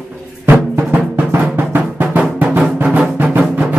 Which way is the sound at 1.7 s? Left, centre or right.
Right.